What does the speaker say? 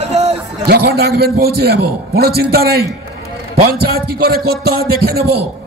যখন ডাকবেন পৌঁছে যাব, কোনো চিন্তা নেই। পঞ্চায়েত কি করে করতে হয় দেখে নেব।